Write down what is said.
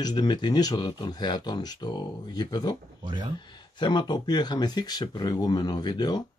Με την είσοδο των θεατών στο γήπεδο. Ωραία. Θέμα το οποίο είχαμε θίξει σε προηγούμενο βίντεο.